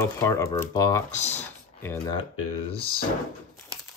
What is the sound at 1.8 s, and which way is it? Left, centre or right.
Speech, centre.